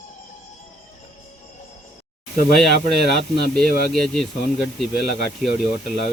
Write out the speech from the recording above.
તો ભાઈ, આપણે રાતના 2 વાગ્યા છે. સોનગઢથી પહેલાં કાઠિયાવાડી હોટલ આવે.